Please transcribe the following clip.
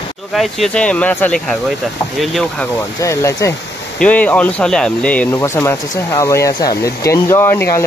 So guys, यो चाहिँ माछाले खाएको है त, यो लेउ खाएको भन्छ यसलाई चाहिँ। यो अनुसारले हामीले हेर्नुपर्छ माछा चाहिँ। अब यहाँ चाहिँ हामीले डेन्जर निकाल्ने।